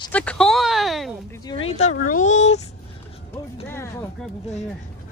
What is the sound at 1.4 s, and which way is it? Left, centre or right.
Speech, centre.